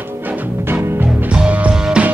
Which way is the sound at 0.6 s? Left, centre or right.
Right.